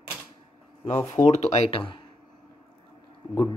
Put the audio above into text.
Now fourth item, good.